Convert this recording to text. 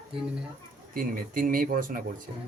তিন মেয়ে। তিন মেয়ে, তিন মেয়েই পড়াশোনা করছে।